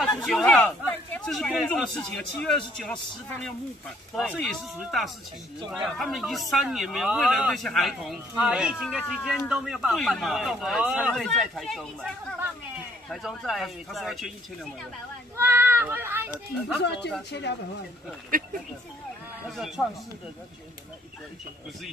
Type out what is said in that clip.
29号，这是公众的事情啊！7月29号，十方要募款，这也是属于大事情。他们已经3年没有为了那些孩童，啊，疫情的期间都没有办法办活动，餐会在台中嘛？很棒哎。台中在，他说要捐1200万。哇，好有爱心！你不是要捐1200万？那个创世的他捐的那一桌1200。不是。